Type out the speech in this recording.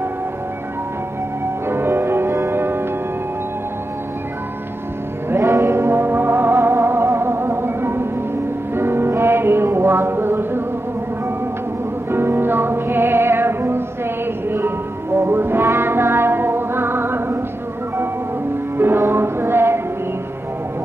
Anyone, anyone will do. Don't care who saves me or whose hand I hold on to. Don't let me fall.